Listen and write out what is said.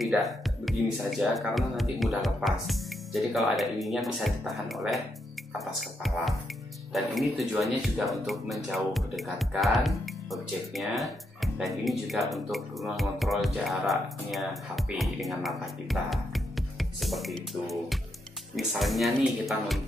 Tidak begini saja karena nanti mudah lepas. Jadi kalau ada ininya bisa ditahan oleh atas kepala. Dan ini tujuannya juga untuk menjauh dekatkan objeknya, dan ini juga untuk mengontrol jaraknya HP dengan mata kita. Seperti itu. Misalnya nih kita